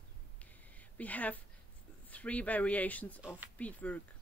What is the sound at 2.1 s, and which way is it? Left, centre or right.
Speech, centre.